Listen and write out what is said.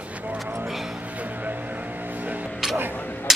Bar high, putting it back down.